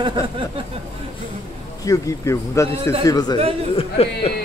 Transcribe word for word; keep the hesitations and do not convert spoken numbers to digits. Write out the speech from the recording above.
清き一票無駄にしてすいません。